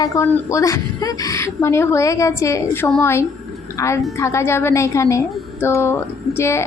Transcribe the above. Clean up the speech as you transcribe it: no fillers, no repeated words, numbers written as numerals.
এখন ওদের মানে হয়ে গেছে সময়, আর থাকা যাবে না এখানে। তো যে।